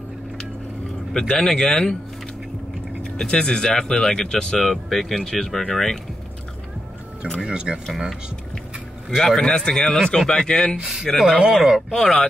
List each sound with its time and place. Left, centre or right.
1.1 s speech: centre
3.0 s speech: centre
7.3 s speech: centre
9.1 s speech: centre
10.8 s speech: centre
11.9 s speech: centre